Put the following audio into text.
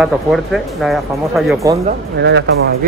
Plato fuerte, la famosa Gioconda. Mira, ya estamos aquí.